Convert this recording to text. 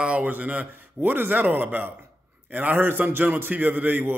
And what is that all about? And I heard some gentleman on TV the other day, well,